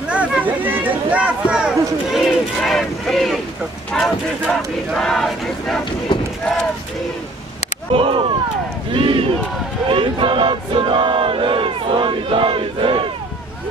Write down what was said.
Die internationale Solidarität!